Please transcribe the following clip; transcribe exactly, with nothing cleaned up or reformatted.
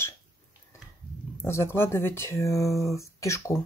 Закладывать в кишку.